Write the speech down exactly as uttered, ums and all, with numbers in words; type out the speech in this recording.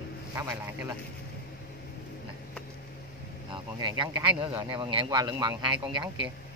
Tháo bài làng trở lên. Nè. Rồi con này gắn cái nữa rồi nè, ngày hôm qua lượm bằng hai con rắn kia.